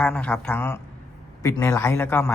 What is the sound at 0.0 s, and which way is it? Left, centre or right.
Speech, centre.